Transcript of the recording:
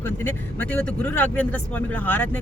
ಅಂತೀನಿ. ಮತ್ತೆ ಇವತ್ತು ಗುರು ರಾಘವೇಂದ್ರ ಸ್ವಾಮಿಗಳ ಆರಾಧನೆ.